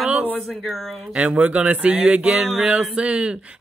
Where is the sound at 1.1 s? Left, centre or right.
Right.